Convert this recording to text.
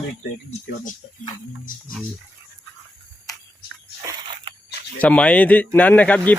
สมัยที่นั้นนะครับ